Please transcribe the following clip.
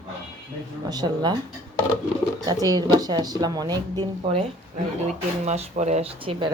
মাশাআল্লাহ। চাচির বাসায় আসলাম অনেক দিন পরে, প্রায় 2-3 মাস পরে আসছি।